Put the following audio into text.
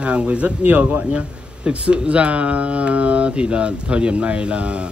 Hàng về rất nhiều các bạn nhé. Thực sự ra thì là thời điểm này là.